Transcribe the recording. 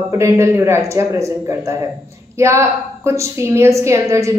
Pudendal neuralgia present करता है। या कुछ फीमेल्स के अंदर जिन